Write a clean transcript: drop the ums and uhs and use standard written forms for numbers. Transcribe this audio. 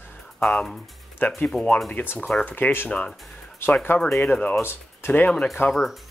that people wanted to get some clarification on. So I covered 8 of those. Today I'm going to cover